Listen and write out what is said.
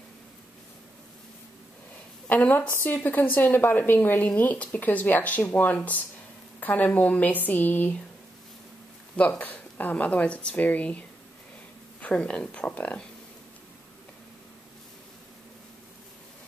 And I'm not super concerned about it being really neat because we actually want kind of more messy look. Otherwise it's very prim and proper.